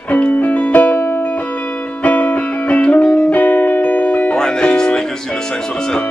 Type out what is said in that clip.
Alright, and that easily gives you the same sort of sound.